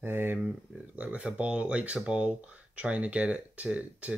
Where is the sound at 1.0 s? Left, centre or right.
Right.